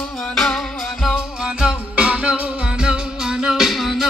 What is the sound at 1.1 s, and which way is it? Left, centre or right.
Music, centre.